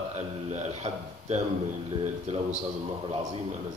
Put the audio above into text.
الحد التام لتلوث هذا النهر العظيم.